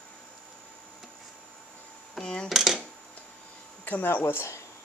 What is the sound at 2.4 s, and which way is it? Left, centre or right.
Speech, centre.